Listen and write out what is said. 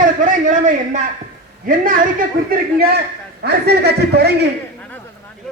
துறை நிலைமை என்ன? என்ன அறிக்கை கொடுத்திருக்கீங்க? அரசியல் கட்சி தொடங்கி.